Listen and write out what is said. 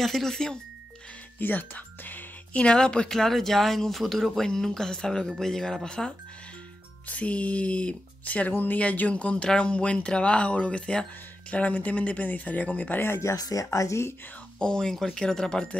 Hace ilusión. Y ya está. Y nada, pues claro, ya en un futuro pues nunca se sabe lo que puede llegar a pasar. Si algún día yo encontrara un buen trabajo o lo que sea, claramente me independizaría con mi pareja, ya sea allí o en cualquier otra parte.